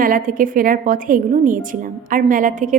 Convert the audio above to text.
মেলা থেকে ফেরার পথে এগুলো নিয়েছিলাম। আর মেলা থেকে।